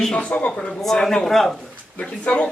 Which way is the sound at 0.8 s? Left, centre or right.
Centre.